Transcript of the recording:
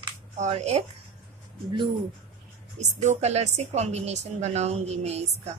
और एक ब्लू, इस दो कलर से कॉम्बिनेशन बनाऊंगी मैं इसका।